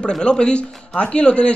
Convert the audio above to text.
Me lo pedís, aquí lo tenéis.